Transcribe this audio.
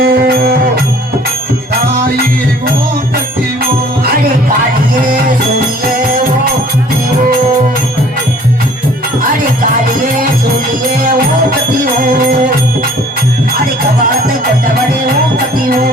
தாயே ஓம் சக்தி ஓம். அடி காளியே சூரியே ஓம் சக்தி ஓம். அடி காளியே சூரியே ஓம் சக்தி ஓம். அடி கபாலத்தை கொண்டவனே ஓம் சக்தி ஓம்.